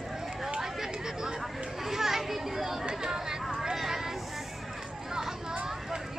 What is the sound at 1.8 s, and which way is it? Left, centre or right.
Children playing, centre.